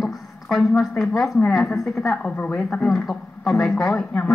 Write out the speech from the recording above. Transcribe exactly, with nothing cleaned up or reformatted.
Untuk consumer staples, Mirae Asset sih kita overweight, tapi untuk tobacco yang